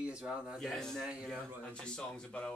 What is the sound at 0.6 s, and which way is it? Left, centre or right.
Speech, centre.